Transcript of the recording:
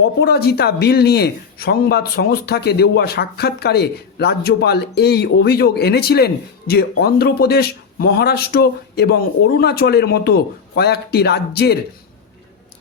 অপরাজিতা বিল নিয়ে সংবাদ সংস্থাকে দেওয়া সাক্ষাৎকারে রাজ্যপাল এই অভিযোগ এনেছিলেন যে অন্ধ্রপ্রদেশ, মহারাষ্ট্র এবং অরুণাচলের মতো কয়েকটি রাজ্যের।